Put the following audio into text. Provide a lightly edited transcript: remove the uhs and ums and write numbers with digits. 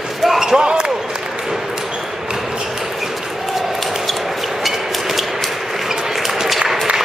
Draw.